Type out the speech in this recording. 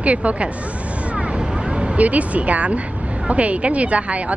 跟住 focus，要啲時間。OK，跟住就係我。